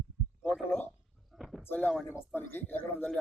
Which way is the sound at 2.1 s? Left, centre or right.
Left.